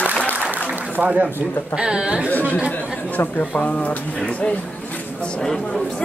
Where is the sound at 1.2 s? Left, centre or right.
Right.